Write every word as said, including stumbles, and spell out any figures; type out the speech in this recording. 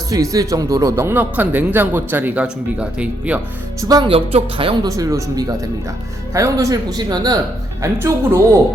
수 있을 정도로 넉넉한 냉장고 자리가 준비가 돼 있고요. 주방 옆쪽 다용도실로 준비가 됩니다. 다용도실 보시면은 안쪽으로.